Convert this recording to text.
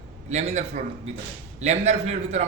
Laminar floor ভিতরে। Laminar floor ভিতরে।